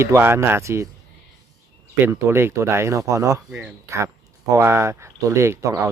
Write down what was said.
คิดว่าน่าสิเป็นตัวเลขตัวใดเนาะพ่อเนาะ แม่น ครับ เพราะว่าตัวเลขต้องเอา